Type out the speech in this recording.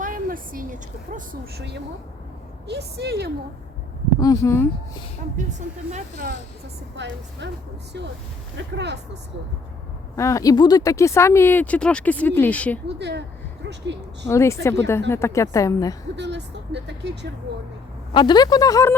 Насіннячко, просушуємо і сіємо. Там пів сантиметра засипаємо зверху, все, прекрасно сходить. А, і будуть такі самі чи трошки світліші? Ні, буде трошки інше. Такі, як Листя буде не таке там у нас. темне. Буде листок не такий червоний. А диви, як вона гарно.